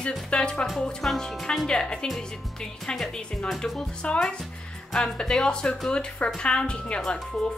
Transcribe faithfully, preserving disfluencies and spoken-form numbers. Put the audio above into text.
These are the thirty by forty ones. You can get, I think these are, you can get these in like double the size, um, but they are so good. For a pound you can get like four.